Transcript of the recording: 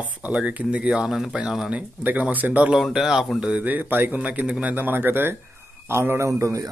అలాగే కిందికి ఆన్ అని పైన ఆన్ అని. అంటే ఇక్కడ మనకు సెంటర్లో ఉంటేనే ఆఫ్ ఉంటుంది. ఇది పైకి ఉన్న కిందికి అయితే మనకైతే ఆన్లోనే ఉంటుంది.